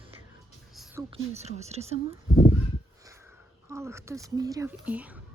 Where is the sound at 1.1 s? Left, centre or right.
Right.